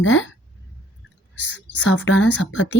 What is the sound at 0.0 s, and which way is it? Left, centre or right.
Speech, left.